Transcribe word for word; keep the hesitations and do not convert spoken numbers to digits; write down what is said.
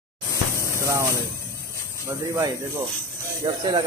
अस्सलाम वालेकुम बद्री भाई, देखो जब से लगा।